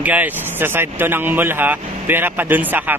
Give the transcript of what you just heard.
Guys, sa side to ng mall ha, pera pa dun sa harap.